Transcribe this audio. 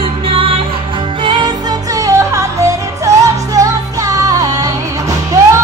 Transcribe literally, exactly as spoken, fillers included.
Tonight, listen to your heart, let it touch the sky.